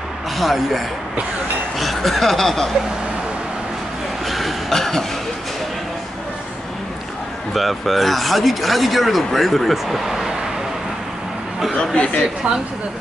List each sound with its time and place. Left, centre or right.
0.4 s speech: centre
4.3 s a sound: centre
7.5 s speech: centre
11.7 s a man's voice: centre